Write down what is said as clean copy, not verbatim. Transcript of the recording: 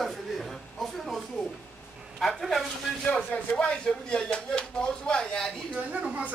Ɔfɛ na ɔso o. Ato na mi nso mehyɛ wo sɛ woanhyɛ mu deɛ, Nyame adwuma wo so woanyɛ adeɛ. Ɛnyɛ ne ho asɛm.